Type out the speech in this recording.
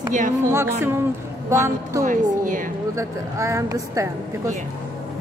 Yeah, for maximum one, two. Twice, yeah. That I understand because. Yeah.